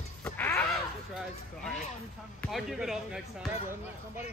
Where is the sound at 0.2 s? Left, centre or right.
Centre.